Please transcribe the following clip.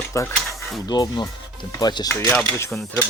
Так удобно, тим паче, що яблучко не треба.